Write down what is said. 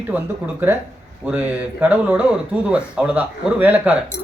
வந்து கொடுக்குற ஒரு கடவுளோட ஒரு தூதுவர், அவ்வளோதான், ஒரு வேலைக்காரர்.